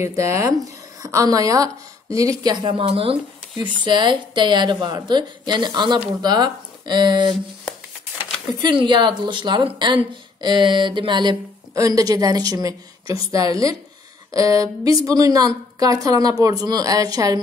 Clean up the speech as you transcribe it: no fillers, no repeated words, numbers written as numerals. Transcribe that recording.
Yerdə anaya lirik qəhrəmanın yüksək dəyəri vardır. Yəni ana burada bütün yaradılışların ən deməli öndə gedəni kimi göstərilir. Biz bununla Qaytar ana borcunu Əli Kərim.